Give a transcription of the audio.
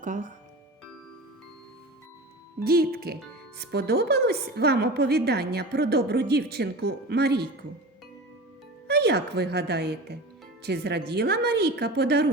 Дітки, сподобалось вам оповідання про добру дівчинку Марійку? А як ви гадаєте, чи зраділа Марійка подарунку?